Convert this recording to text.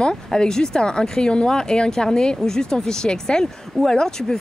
Avec juste un crayon noir et un carnet ou juste ton fichier Excel, ou alors tu peux